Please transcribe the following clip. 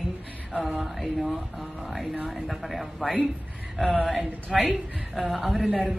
എന്താ പറയാ, വൈബ്, എന്റെ ട്രൈബ്, അവരെല്ലാവരും.